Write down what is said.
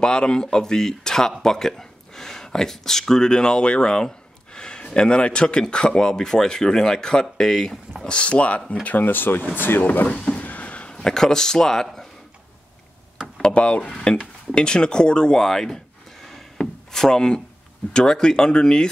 Bottom of the top bucket. I screwed it in all the way around, and then I took and cut, well, before I screwed it in, I cut a slot. Let me turn this so you can see a little better. I cut a slot about an inch and a quarter wide from directly underneath.